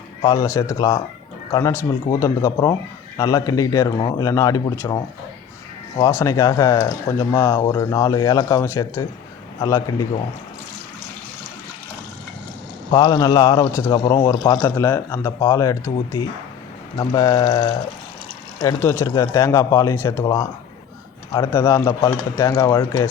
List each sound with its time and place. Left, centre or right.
0.2 s a man's voice: centre
12.9 s a man's voice: centre